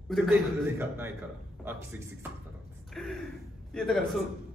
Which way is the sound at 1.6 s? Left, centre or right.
Centre.